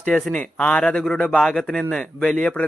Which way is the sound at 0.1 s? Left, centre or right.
Centre.